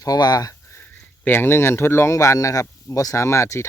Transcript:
เพราะว่า แปลงหนึ่งหันทดลองหว่านนะครับบ่สามารถสิ